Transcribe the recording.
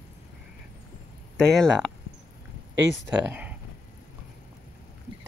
Della Easter。